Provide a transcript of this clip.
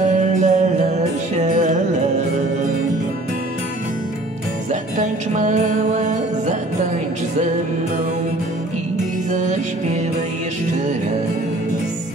La, la, la. Zatańcz mała, zatańcz ze mną i zaśpiewaj jeszcze raz.